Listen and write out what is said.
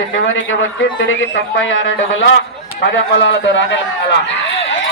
చివరికి వచ్చి తిరిగి 96 అడుగుల 10 అంగుళాల దూరాన్ని లాగాల.